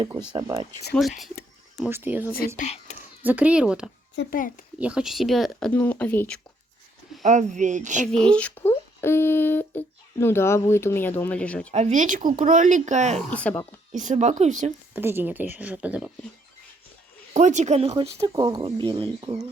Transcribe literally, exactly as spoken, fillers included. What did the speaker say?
Яку собачку. Может, может ее забыть. Закрой рота. Це пет. Я хочу себе одну овечку. Овечку. Овечку. э, ну да, будет у меня дома лежать. Овечку, кролика И собаку. І собаку, і все. Подожди, нет, я еще что-то добавлю. Котика не хочеш такого біленького?